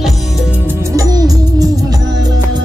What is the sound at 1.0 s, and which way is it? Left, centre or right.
Music, centre.